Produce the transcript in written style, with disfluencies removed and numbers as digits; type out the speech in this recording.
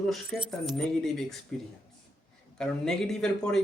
তুরস্কের তার negative experience, কারণ নেগেটিভের পরে।